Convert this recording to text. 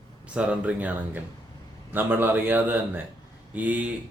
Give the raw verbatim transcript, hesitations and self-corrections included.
Surrendering ആണെങ്കിൽ നമ്മൾ അറിയാതെ തന്നെ ഈ.